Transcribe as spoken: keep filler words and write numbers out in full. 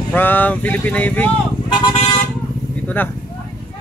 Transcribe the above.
From Philippine Navy. Dito na.